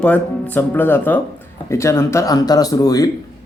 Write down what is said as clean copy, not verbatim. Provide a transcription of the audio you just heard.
पद संपलं जातं. याच्यानंतर अंतरा सुरू होईल.